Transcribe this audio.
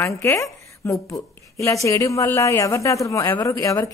అంకే ముప్పు. ఇలా చేయడం వల్ల ఎవరికి.